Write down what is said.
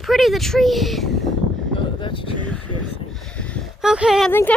Pretty the tree is. Oh, that's a tree here, I think. Okay, I think.